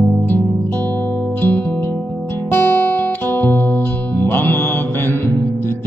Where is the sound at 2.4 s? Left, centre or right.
Left.